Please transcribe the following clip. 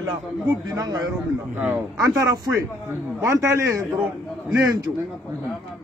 La n ko binna n kan yɔrɔ min na, an taara fo yen. Bon, an taalen yen dɔrɔn, ne ye n jɔ.